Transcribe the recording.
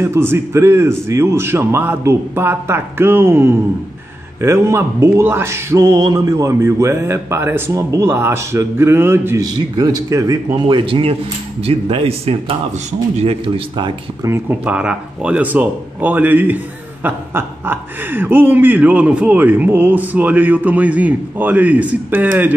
1913, o chamado Patacão. É uma bolachona, meu amigo, parece uma bolacha grande, gigante. Quer ver com uma moedinha de 10 centavos? Onde é que ela está aqui para me comparar? Olha só, olha aí. Humilhou, não foi? Moço, olha aí o tamanhozinho, olha aí, se pede.